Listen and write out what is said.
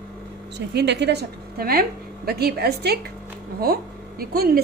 شايفين ده كده شكله تمام. بجيب استك اهو يكون.